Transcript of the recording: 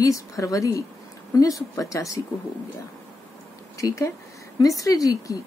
20 फरवरी 1985 को हो गया। ठीक है, मिश्र जी की।